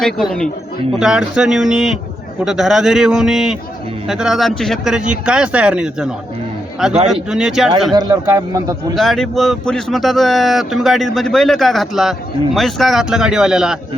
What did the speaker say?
काही करू नये, कुठं अडचण येऊ नये, कुठं धराधरी होऊ नये. नाहीतर आज आमच्या शेतकऱ्याची कायच तयार नाही जनावर. आज मला दुनियाची अडचण आहे. गाडी धरल्यावर काय म्हणतात पोलीस? गाडी पोलीस म्हणतात, तुम्ही गाडीमध्ये बैल का घातला, म्हैस का घातला गाडीवाल्याला?